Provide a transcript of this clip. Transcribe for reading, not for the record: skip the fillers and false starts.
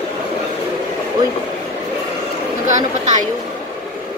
Uy, nag-ano pa tayo?